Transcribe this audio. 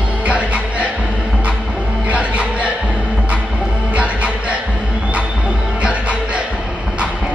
Gotta get that. Gotta get that. Gotta get that. Gotta get that.